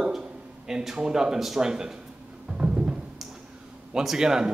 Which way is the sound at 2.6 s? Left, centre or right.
Right.